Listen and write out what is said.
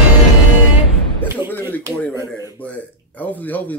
That's really, really corny right there. But hopefully.